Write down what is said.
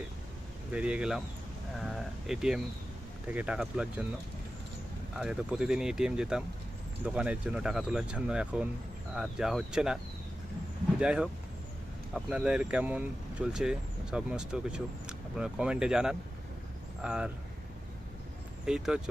বেরিয়ে গেলাম এটিএম থেকে টাকা তোলার জন্য। আগে তো প্রতিদিনই এটিএম যেতাম দোকানের জন্য টাকা তোলার জন্য, এখন আর যা হচ্ছে না। যাই হোক, আপনাদের কেমন চলছে সমস্ত কিছু আপনারা কমেন্টে জানান। আর এই তো।